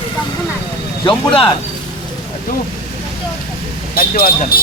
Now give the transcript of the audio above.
Jambunath. Two Satyavardhan.